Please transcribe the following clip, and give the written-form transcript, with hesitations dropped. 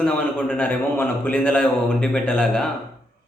అనుకుంటున్నారేమో మన పులివెందుల ఒంటిమిట్టలాగా.